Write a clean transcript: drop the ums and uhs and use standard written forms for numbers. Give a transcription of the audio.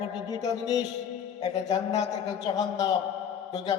দুইটা জিনিস, একটা জান্নাত, একটা জাহান্নাম। যদি।